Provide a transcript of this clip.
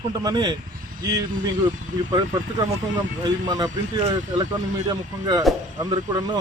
కుంటామని ఈ మీకు ఈ పత్రికా ముఖంగా, మన print electronic media ముఖంగా అందరికి కూడాను.